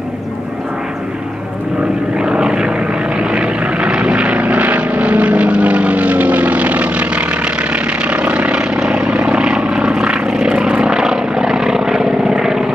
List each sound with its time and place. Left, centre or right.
2.1 s vehicle: centre